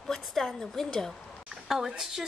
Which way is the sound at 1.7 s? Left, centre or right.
Centre.